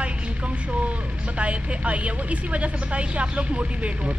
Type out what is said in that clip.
Income show बताए थे आई है, वो इसी वजह से बताई कि आप लोग मोटिवेट हो।